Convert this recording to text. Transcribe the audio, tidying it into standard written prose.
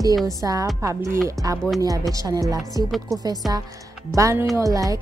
Videyo sa, pa bliye abòne avèk chanèl la si ou potko fè sa, ba nou yon like.